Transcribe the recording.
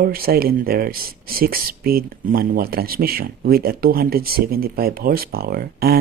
4 cylinders, 6-speed manual transmission with a 275 horsepower and